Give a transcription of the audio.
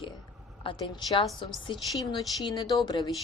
А тим часом сичі вночі недобре.